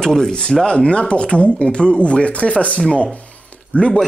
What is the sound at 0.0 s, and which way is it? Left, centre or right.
Speech, centre.